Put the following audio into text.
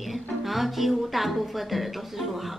然后几乎大部分的人都是说好。